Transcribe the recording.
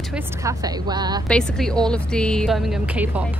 Twist Cafe, where basically all of the Birmingham K-pop